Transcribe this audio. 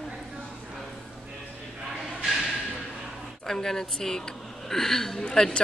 I'm going to take a